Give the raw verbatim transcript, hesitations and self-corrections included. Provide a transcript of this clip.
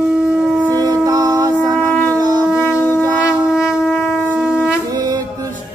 श्वेतासन।